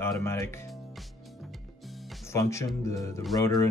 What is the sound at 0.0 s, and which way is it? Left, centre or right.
Speech, centre.